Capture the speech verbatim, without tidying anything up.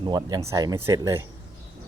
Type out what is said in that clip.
หนวดยังใส่ไม่เสร็จเลย